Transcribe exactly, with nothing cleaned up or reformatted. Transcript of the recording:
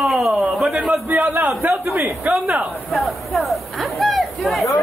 But it must be out loud. Tell to me. Come now. Tell, tell. I'm not doing it.